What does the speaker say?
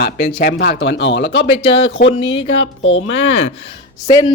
เป็นแชมป์ภาคตะวันออก แล้วก็ไปเจอคนนี้ครับผม เซน